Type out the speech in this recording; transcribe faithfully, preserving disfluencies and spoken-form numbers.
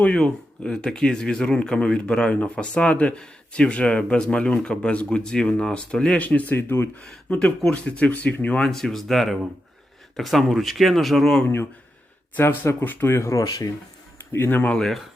Е, Такі з візерунками відбираю на фасади. Ці вже без малюнка, без гудзів на столешниці йдуть. Ну, ти в курсі цих всіх нюансів з деревом. Так само ручки на жаровню. Це все коштує грошей. І немалих.